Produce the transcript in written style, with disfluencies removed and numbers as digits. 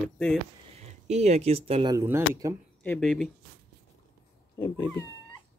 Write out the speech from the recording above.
Meter. Y aquí está la lunárica. Hey, baby. Hey, baby.